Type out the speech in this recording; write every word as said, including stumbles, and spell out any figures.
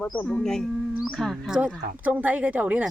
บ่ต้นบกใหญ่ อืมค่ะค่ะ ทรง ค่ะ ทรงไทยเขาเจ้านี่น่ะ